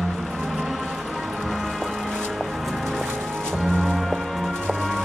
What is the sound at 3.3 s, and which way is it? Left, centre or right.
Music, centre.